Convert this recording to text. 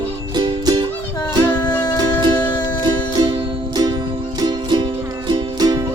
ทุกครั้ง